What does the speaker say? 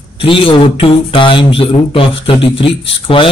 3 over 2 times root of 33 square.